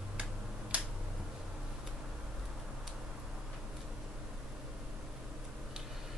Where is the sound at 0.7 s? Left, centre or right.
Right.